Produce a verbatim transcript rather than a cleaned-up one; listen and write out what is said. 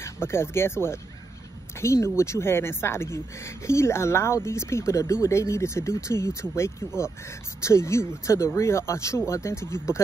Because guess what? He knew what you had inside of you. He allowed these people to do what they needed to do to you to wake you up, to you, to the real or true, authentic you. Because